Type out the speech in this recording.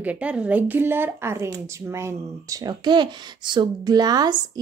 Get a regular arrangement. Okay, so glass.